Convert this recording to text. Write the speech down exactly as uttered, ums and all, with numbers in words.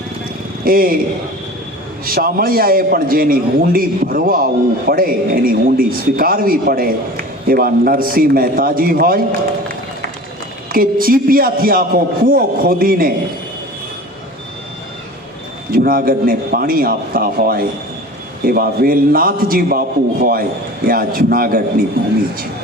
એ શામળિયાએ પણ જેની હુંડી ભરવા આવવું પડે, એની હુંડી સ્વીકારવી પડે એવા નરસિંહ મહેતાજી હોય કે ચીપિયાથી આખો કૂવો ખોદીને જુનાગઢને પાણી આપતા હોય એવા વેલનાથજી બાપુ હોય, એ આ જુનાગઢની ભૂમિ છે.